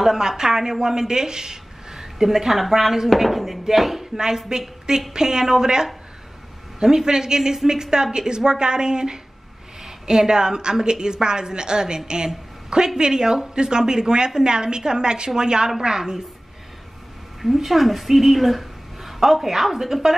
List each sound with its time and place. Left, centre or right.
0.0 s a woman's voice: centre
4.2 s a woman's voice: centre
17.4 s a woman's voice: centre